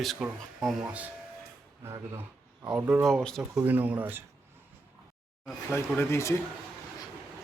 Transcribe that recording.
করবো form wash একদম। আউটডোরের অবস্থা খুবই নোংরা আছে। অ্যাপ্লাই করে দিয়েছি।